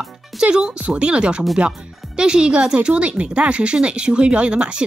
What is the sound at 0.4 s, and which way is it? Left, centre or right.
Speech, right.